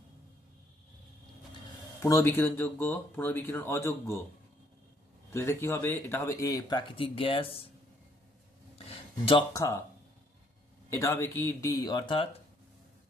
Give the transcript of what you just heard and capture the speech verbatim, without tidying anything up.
পুনর্বিকিরণযোগ্য, পুনর্বিকিরণ অযোগ্য। তাহলে এটা কি হবে? এটা হবে এ, প্রাকৃতিক গ্যাস। যক্ষা, এটা হবে কি ডি, অর্থাৎ।